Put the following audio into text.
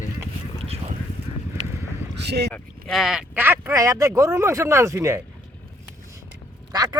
সেই কাকড়া এতে গরুর মাংস নানছি না কাকড়া।